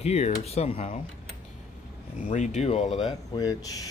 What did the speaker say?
Here somehow and redo all of that, which